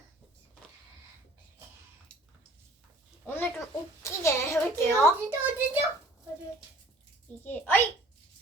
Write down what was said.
오늘 좀 웃기게 해볼게요. 어디죠? 어디죠? 이게 아이!